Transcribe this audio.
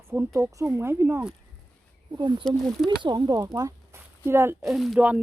ฝนตกซุ่มไงพี่น้อง อุดมสมบูรณ์ ที่มีสองดอกวะ ทีละดอน